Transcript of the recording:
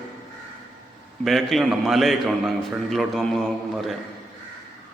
ബാക്കിലുണ്ട് മലയൊക്കെ ഉണ്ട്. അങ്ങ് ഫ്രണ്ടിലോട്ട് നമ്മൾ നോക്കുമ്പോൾ അറിയാം.